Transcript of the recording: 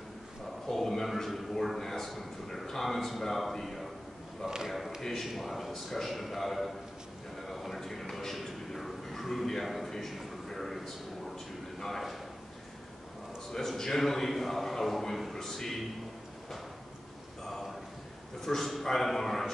Poll the members of the board and ask them for their comments about the application. We'll have a discussion about it, and then I'll entertain a motion to either approve the application for variance or to deny it. So that's generally how we're going to proceed. The first item on our